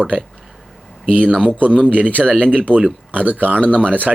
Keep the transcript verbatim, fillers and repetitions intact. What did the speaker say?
ഈ നമുക്കൊന്നും ജനിച്ചതല്ലെങ്കിൽ പോലും അത് കാണുന്ന മനസാക്ഷി.